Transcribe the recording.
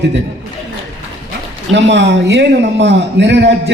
ನಮ್ಮ ನೆರೆ ರಾಜ್ಯ.